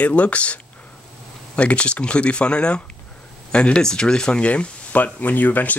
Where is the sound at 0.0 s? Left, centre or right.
Left.